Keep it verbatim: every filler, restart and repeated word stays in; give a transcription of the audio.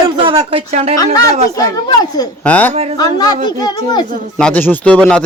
হ্যাঁ, নাতি সুস্থ হবে, নাতি।